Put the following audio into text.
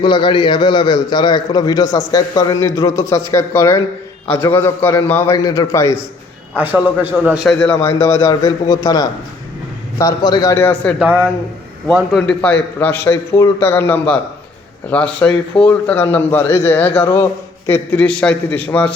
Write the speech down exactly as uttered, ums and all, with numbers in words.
এগুলো গাড়ি অ্যাভেলেবেল। যারা এখনও ভিডিও সাবস্ক্রাইব করেননি, দ্রুত সাবস্ক্রাইব করেন আর যোগাযোগ করেন মা বাইক এন্টারপ্রাইজ। আসা লোকেশন রাজশাহী জেলা, মাহিন্দা বাজার, বেলপুকুর থানা। তারপরে গাড়ি আছে ডায়াং one twenty five, Rajshahi ফুল টাকার নাম্বার, রাজশাহী ফুল টাকার নাম্বার। এই যে এগারো তেত্রিশ সাঁত্রিশ মাস।